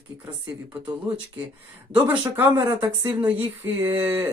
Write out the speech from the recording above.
Такі красиві потолочки. Добре, що камера так сильно їх.